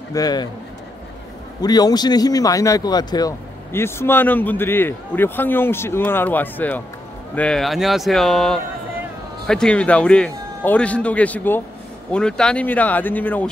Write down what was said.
네. 우리 영우 씨는 힘이 많이 날 것 같아요. 이 수많은 분들이 우리 황영웅 씨 응원하러 왔어요. 네, 안녕하세요. 화이팅입니다. 우리 어르신도 계시고 오늘 따님이랑 아드님이랑.